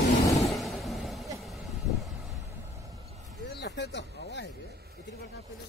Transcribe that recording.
ये लड़े तो हवा है रे। इतनी बड़का।